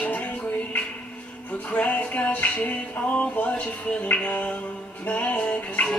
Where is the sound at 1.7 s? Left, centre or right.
Left.